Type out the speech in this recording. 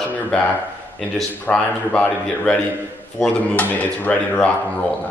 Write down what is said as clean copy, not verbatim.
Your back and just primes your body to get ready for the movement. It's ready to rock and roll now.